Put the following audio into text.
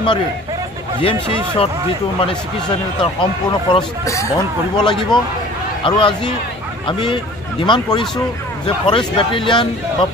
GMCHত যিটো মানে চিকিৎসা তাৰ সম্পূৰ্ণ খৰচ বহন কৰিব লাগিব। আৰু আজি আমি ডিমাণ্ড কৰিছোঁ যে ফৰেষ্ট বেটেলিয়ান বা।